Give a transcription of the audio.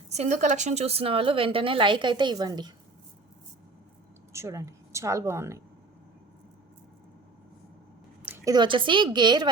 Sindhu collection చూస్తున్న వాళ్ళు వెంటనే లైక్ అయితే ఇవ్వండి. చూడండి, చాలా బాగున్నాయి. ఇది వచ్చేసి గేర్.